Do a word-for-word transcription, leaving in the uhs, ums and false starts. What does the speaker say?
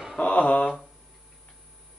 Haha.